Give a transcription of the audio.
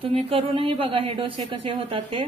तुम्ही करूनही बघा हे डोसे कसे होतात ते.